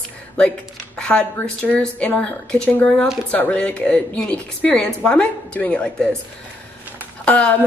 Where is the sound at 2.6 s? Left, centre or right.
Left.